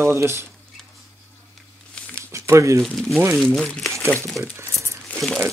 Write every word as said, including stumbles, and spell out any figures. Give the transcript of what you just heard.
Адрес. Проверил. Мой, не мой. Часто бывает. Ошибаются.